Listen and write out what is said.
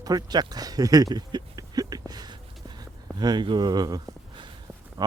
폴짝. 아이고.